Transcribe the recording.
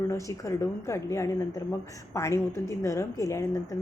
अशी खरडवून काढली आणि नंतर मग पाणी ओतून ती नरम केली आणि नंतर.